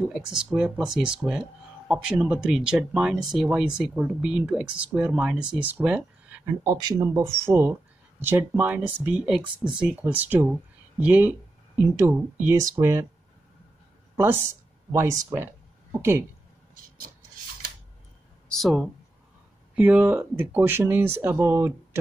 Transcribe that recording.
X square plus a square. Option number 3, z minus ay is equal to b into x square minus a square. And option number 4, z minus bx is equals to a into a square plus y square. Okay, so here the question is about